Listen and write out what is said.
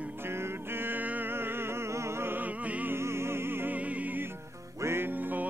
To do. Wait for.